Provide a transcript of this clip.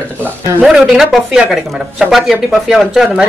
எடுத்துக்கலாம். மூடி விட்டீங்கன்னா பஃபியா கிடைக்கும் மேடம். சப்பாத்தி எப்படி பஃபியா வந்துச்சோ அந்த மாதிரி.